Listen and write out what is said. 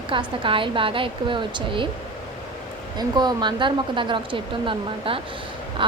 కాస్త కాయలు బాగా ఎక్కువే వచ్చాయి. ఇంకో మందార మొక్క దగ్గర ఒక చెట్టు ఉందన్నమాట.